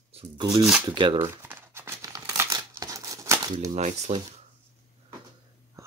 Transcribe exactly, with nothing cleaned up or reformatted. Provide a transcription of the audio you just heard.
It's glued together really nicely.